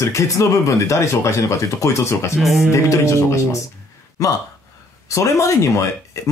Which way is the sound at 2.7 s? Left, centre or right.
Left.